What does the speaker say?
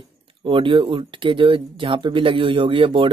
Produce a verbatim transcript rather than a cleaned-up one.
Audio उठ के जो जहाँ पे भी लगी हुई होगी ये बोर्ड।